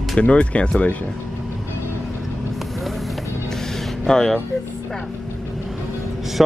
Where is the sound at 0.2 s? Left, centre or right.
Left.